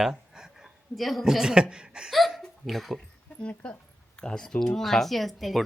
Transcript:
नको. नको. आज तू खा. अशी असते.